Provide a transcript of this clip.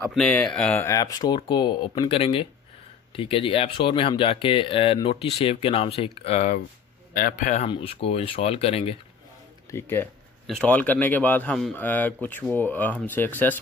अपने app store को open करेंगे। ठीक है जी, ऐप स्टोर में हम जाके नोटिसेव के नाम से एक ऐप है, हम उसको इंस्टॉल करेंगे। ठीक है, इंस्टॉल करने के बाद हम कुछ वो हमसे एक्सेस।